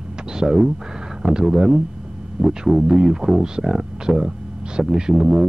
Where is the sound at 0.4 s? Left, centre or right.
Centre.